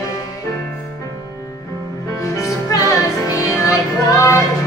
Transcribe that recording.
You surprise me like what?